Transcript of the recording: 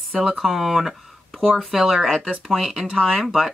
Silicone pore filler at this point in time, but